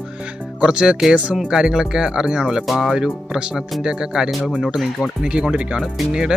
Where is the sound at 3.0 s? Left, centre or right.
Centre.